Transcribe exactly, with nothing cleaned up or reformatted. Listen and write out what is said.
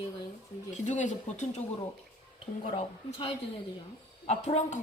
얘가 이거 기둥에서 버튼 쪽으로 돈 거라고. 그럼 좌회전 해야 되잖아. 앞으로 한 칸.